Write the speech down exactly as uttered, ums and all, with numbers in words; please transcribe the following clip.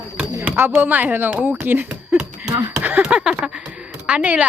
เอาเบอร์ใหม่ให้น้องอู้กิน อันนี้แหละ.